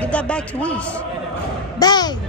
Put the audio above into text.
Get that back to Weiss. Bang!